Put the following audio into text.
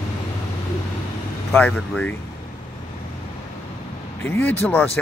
Privately. Can you get to Los